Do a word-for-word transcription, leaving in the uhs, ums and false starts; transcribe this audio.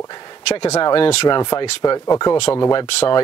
Check us out on Instagram, Facebook, of course on the website.